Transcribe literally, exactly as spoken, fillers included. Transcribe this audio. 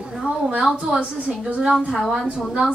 然后我们要做的事情就是让台湾从当。